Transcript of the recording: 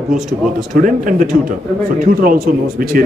Goes to both the student and the tutor. So tutor also knows which area.